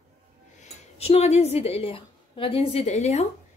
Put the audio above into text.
شنو غادي نزيد عليها؟ غادي نزيد عليها.